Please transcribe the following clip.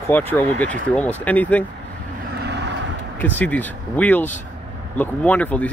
Quattro will get you through almost anything. You can see these wheels look wonderful. These